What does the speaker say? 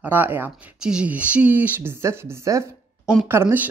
رائعة، تيجي هشيش بزاف بزاف ومقرمش.